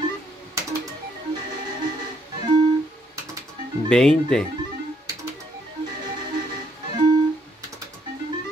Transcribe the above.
20.